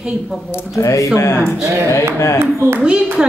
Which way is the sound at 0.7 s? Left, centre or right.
Left.